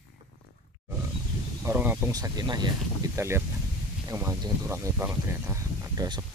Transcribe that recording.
Warung Apung Sakinah ya, kita lihat yang mancing itu ramai banget ternyata. Ada.